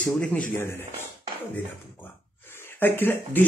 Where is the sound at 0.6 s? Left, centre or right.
Left.